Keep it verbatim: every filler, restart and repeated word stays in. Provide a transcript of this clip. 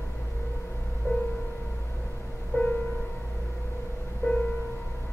(no speech)